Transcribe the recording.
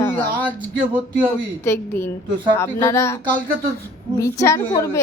আজকে ভর্তি হবি। প্রত্যেক দিন তো আপনারা কালকে তো বিচার করবে।